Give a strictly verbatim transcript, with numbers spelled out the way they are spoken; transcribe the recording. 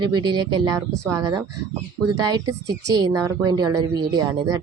വീഡിയോയിലേക്ക് എല്ലാവർക്കും സ്വാഗതം. അപ്പോൾ പുതുതായിട്ട് സ്റ്റിച്ച് ചെയ്യുന്നവർക്ക് വേണ്ടിയുള്ളൊരു വീഡിയോ ആണിത്.